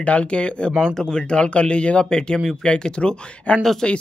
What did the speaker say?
डाल के amount withdrawal कर लीजिएगा पेटीएम यूपीआई के थ्रू। एंड दोस्तों।